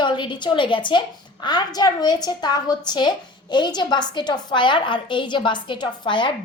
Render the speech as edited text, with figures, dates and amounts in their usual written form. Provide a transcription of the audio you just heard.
Already চলে গেছে। আর যা রয়েছে তা হচ্ছে এই যে basket of fire আর এই যে basket of fire.